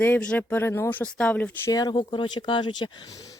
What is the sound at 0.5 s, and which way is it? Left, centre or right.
Speech, left.